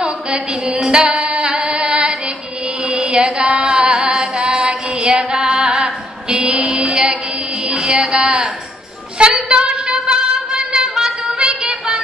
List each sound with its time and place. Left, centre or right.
0.0 s music: right
7.9 s a sound: right
9.2 s music: right